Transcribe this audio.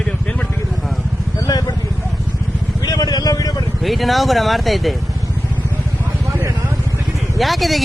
Helmet ತೆಗೀರಿ. ಎಲ್ಲ helmet ತೆಗೀರಿ. ವಿಡಿಯೋ ಮಾಡಿ, ಎಲ್ಲ ವಿಡಿಯೋ ಮಾಡಿ. ವೆಯ್ಟ್ ನಾವು ಕೂಡ ಮಾಡ್ತಾ ಇದ್ದೇವೆ. ಯಾಕೆ?